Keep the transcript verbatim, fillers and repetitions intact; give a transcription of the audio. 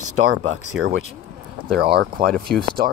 Starbucks here, which there are quite a few Starbucks.